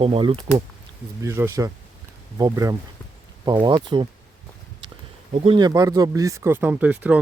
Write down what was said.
Pomalutku zbliża się w obręb pałacu. Ogólnie bardzo blisko z tamtej strony.